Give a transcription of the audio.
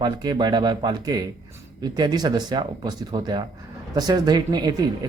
पालके, बैडाबाई पालके इत्यादी सदस्या उपस्थित होत्या. तसेच दहिटणे येथील.